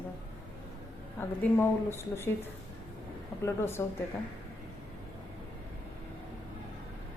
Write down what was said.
अगदी मऊ लुसलुशीत आपलं डोसं होते का.